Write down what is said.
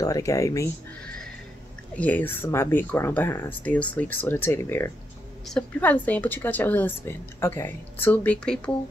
Daughter gave me. Yes, my big grown behind still sleeps with a teddy bear. So you're probably saying, but you got your husband. Okay, two big people.